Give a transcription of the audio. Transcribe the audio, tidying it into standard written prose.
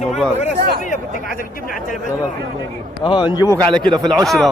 بارك. كنت عايزك تجيبني على التلفزيون. نجيبوك على كده في العشرة.